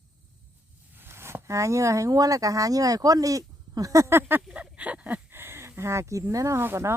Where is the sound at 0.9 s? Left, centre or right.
Right.